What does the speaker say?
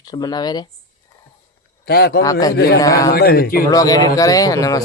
બનાવે રે. આકાશભાઈના blog edit કરે અને.